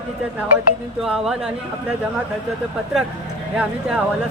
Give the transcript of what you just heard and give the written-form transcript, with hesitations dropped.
तिच्या नावाची तो अहवाल आणि आपल्या जमा खर्चाचं पत्रक हे आम्ही त्या अहवालात.